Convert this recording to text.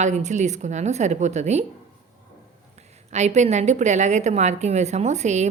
4 ఇంచులు తీసుకున్నాను, సరిపోతుంది. అయిపోయిందండి. ఇప్పుడు ఎలాగైతే మార్కింగ్ వేసామో సేమ్.